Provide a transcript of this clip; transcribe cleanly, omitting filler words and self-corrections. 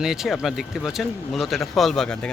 নিয়েছি, আপনারা দেখতে পাচ্ছেন মূলত এটা ফল বাগান। দেখেন।